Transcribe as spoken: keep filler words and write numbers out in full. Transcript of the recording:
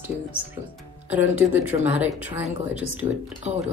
Do sort of, I don't do the dramatic triangle, I just do it. Oh, do